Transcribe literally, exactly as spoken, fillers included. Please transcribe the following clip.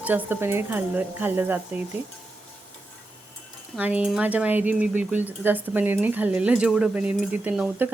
जास्त पनीर खाल्लं खाल्लं जातं इथे. आणि माझ्या माहेरी मी बिलकुल जास्त पनीर नाही खाल्लेलं, जेवढं पनीर मी तिथे नव्हतं.